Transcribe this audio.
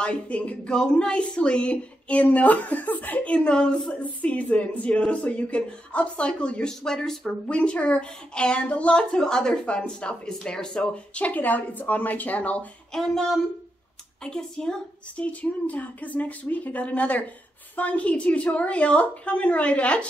I think go nicely in those seasons, you know, so you can upcycle your sweaters for winter, and lots of other fun stuff is there. So check it out. It's on my channel. And I guess, yeah, stay tuned, because next week I got another funky tutorial coming right at